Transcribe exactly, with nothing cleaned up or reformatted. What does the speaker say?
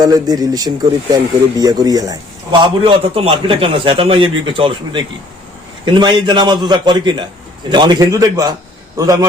দিয়ে রিলেশন করে, প্রেম করে বিয়ে করি এলাই। বাবুরে অত তো মার্কেটে কেন আছে, এটা মাইয়ে বিয়ে করছে, অসুবিধা কি? কিন্তু মাইয়ের যে নামাজ রোজা করে কিনা, অনেক হিন্দু দেখবা রোজা।